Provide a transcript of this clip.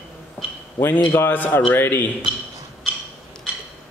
When you guys are ready.